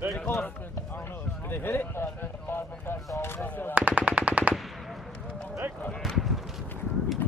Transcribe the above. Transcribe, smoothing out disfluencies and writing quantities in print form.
Did they hit it?